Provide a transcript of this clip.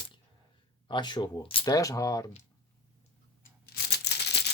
А чого? Теж гарно.